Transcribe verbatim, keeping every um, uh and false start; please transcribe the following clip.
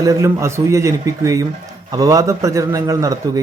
പലരിലും അസൂയ ജനിപ്പിക്കുകയും അപവാദ പ്രചരണങ്ങൾ നടത്തുകയും.